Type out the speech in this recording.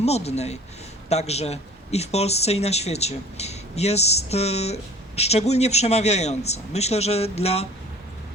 Modnej także i w Polsce, i na świecie, jest szczególnie przemawiająca. Myślę, że dla